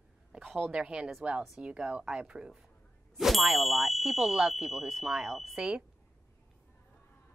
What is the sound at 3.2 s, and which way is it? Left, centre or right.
Speech, centre.